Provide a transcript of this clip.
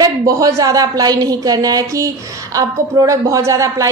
बहुत ज़्यादा अप्लाई नहीं करना है कि आपको प्रोडक्ट बहुत ज़्यादा अप्लाई।